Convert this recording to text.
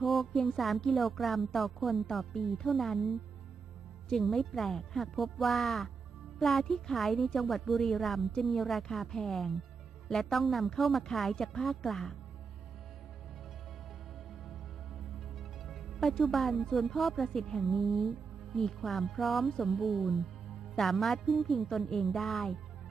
ภคเพียง 3 กิโลกรัมต่อคนต่อปีเท่านั้น จึงไม่แปลกหากพบว่า ปลาที่ขายในจังหวัดบุรีรัมย์จะมีราคาแพง และต้องนำเข้ามาขายจากภาคกลาง ปัจจุบันสวนพ่อประสิทธิ์แห่งนี้มีความพร้อมสมบูรณ์ สามารถพึ่งพิงตนเองได้